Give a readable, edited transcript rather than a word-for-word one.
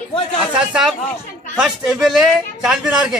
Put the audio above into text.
Asad साहब first MLA चार मीनार के।